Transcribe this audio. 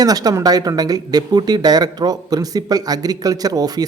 നഷ്ടമുണ്ടായിട്ടുണ്ടെങ്കിൽ deputy ഡയറക്ടറോ principal agriculture.